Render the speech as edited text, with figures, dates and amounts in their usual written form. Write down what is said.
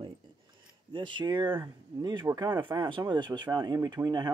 This here, and these were kind of found, some of this was found in between the